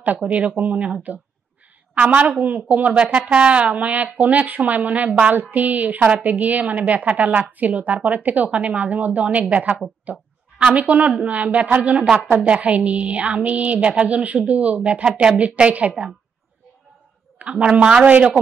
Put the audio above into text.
করি এরকম মনে হতো। আমার কোমর ব্যথাটা আমার কোনো এক সময় মনে হয় বালতি সরাতে গিয়ে মানে ব্যথাটা লাগছিল, তারপরের থেকে ওখানে মাঝে মধ্যে অনেক ব্যথা করতো। আমি কোনো ব্যথার জন্য ডাক্তার দেখাইনি, আমি ব্যথার জন্য শুধু ব্যথার ট্যাবলেটটাই খাইতাম। আমার মারও এরকম।